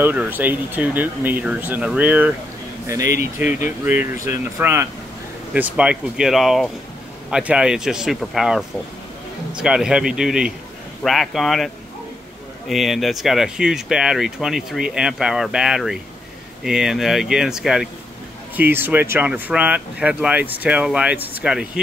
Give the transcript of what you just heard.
Motors, 82 Newton meters in the rear and 82 Newton meters in the front. This bike will get all, I tell you, it's just super powerful. It's got a heavy duty rack on it, and it's got a huge battery, 23 amp hour battery. And again, it's got a key switch on the front, headlights, tail lights. It's got a huge